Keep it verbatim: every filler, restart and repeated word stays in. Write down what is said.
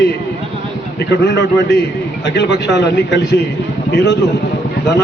ఇక్కడ ఉన్నటువంటి అఖిల పక్షాలు అన్నీ కలిసి ఈరోజు ధర్నా.